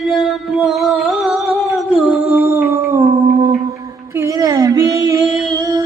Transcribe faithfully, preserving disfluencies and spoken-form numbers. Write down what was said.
போதும் பிறவியில்.